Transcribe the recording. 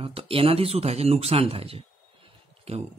તો એનાથી શું થાય છે? નુકસાન થાય છે કે.